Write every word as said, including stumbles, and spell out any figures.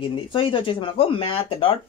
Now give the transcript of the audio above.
So ఇది వచ్చేసి మనకు మ్యాథ్ డాట్.